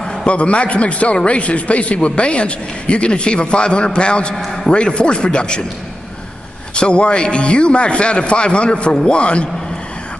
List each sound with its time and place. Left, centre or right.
0.0 s a man's voice: centre
6.7 s a man's voice: left